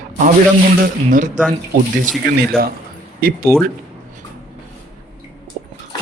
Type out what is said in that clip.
അവിടം കൊണ്ട് നിർത്താൻ ഉദ്ദേശിക്കുന്നില്ല. ഇപ്പോൾ.